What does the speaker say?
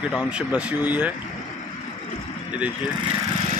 Township बसी हुई है, ये देखिए।